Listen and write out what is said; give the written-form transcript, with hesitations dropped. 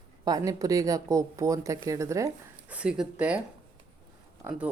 ಪಾನಿಪುರಿಗೆ ಹಾಕೋ ಉಪ್ಪು ಅಂತ ಕೇಳಿದ್ರೆ ಸಿಗುತ್ತೆ ಅದು.